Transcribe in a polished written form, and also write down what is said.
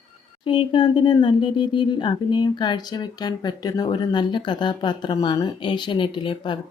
ശ്രീകാന്തിന് നല്ല രീതിയിൽ അഭിനയം കാഴ്ചവെക്കാൻ പറ്റുന്ന ഒരു നല്ല കഥാപാത്രമാണ് ഏഷ്യാനെറ്റിലെ.